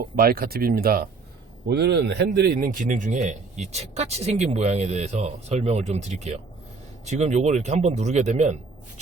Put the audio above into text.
마이카TV입니다. 오늘은 핸들에 있는 기능 중에 이 책같이 생긴 모양에 대해서 설명을 좀 드릴게요. 지금 요걸 이렇게 한번 누르게 되면